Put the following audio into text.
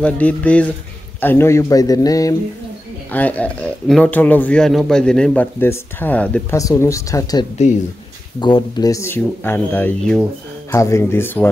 Did this, I know you by the name. Not all of you I know by the name, but the star, the person who started this, God bless you and you having this one.